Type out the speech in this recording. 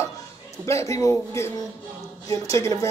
Black people getting, you know, taken advantage.